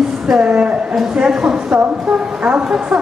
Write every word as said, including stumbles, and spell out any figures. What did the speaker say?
Ist äh, ein sehr konstanter, aufmerksamer.